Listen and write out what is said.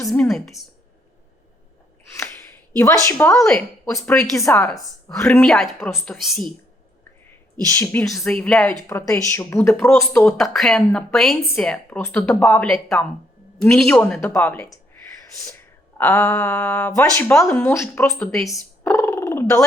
Змінитись. І ваші бали, ось про які зараз гримлять просто всі, і ще більш заявляють про те, що буде просто отакенна пенсія, просто добавлять там, мільйони добавлять. Ваші бали можуть просто десь далеко.